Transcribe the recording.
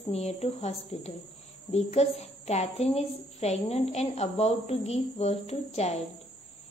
Near to hospital because Catherine is pregnant and about to give birth to child.